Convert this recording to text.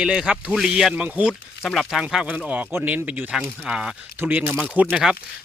เลยครับทุเรียนมังคุดสำหรับทางภาคตะวันออกก็เน้นไปอยู่ทาง ทุเรียนกับมังคุดนะครับ